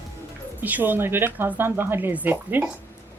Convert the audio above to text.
Birçoğuna göre kazdan daha lezzetli.